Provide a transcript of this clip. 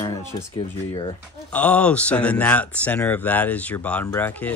And it just gives you your... Oh, so then that center of that is your bottom bracket?